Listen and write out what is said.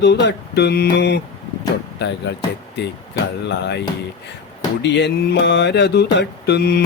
തട്ടുന്നു. ചൊട്ടകൾ ചെത്തിക്കള്ളായി കുടിയന്മാരതു തട്ടുന്നു.